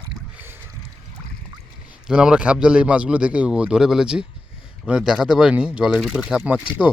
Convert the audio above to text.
যখন আমরা খ্যাপ জালে এই মাছগুলো দেখে ধরে ফেলেছি, আপনাদের দেখাতে পারিনি, জলের ভিতরে খ্যাপ মারছি তো।